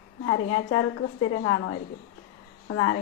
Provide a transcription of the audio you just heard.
നാരങ്ങാച്ചാറൊക്കെ സ്ഥിരം കാണുമായിരിക്കും. അപ്പോൾ നാരങ്ങ.